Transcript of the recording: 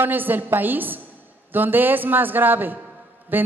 Del país donde es más grave.